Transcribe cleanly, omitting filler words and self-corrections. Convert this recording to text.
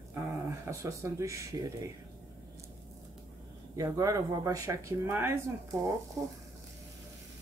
A sua sanduicheira aí. E agora eu vou abaixar aqui mais um pouco.